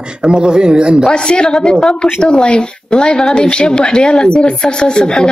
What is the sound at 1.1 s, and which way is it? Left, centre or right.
A woman's voice, left.